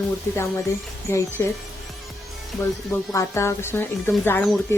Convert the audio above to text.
मूर्ती त्यामध्ये घ्यायची आहेत. बघू आता कसं एकदम जाड मूर्ती.